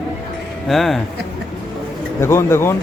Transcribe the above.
হ্যাঁ, দেখুন দেখুন।